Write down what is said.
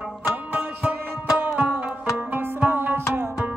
تماشې ته خو اوس راشه.